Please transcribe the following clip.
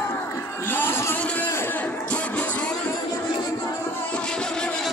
Last round है जो।